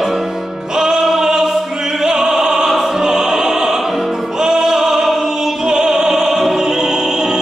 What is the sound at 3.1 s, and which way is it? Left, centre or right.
Music, centre.